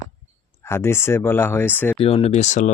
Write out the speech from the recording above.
হাদিসে বলা হয়েছে, প্রিয় নবী।